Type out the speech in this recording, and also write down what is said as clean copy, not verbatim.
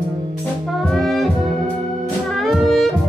(no speech)